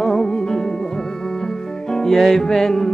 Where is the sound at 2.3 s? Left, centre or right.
Centre.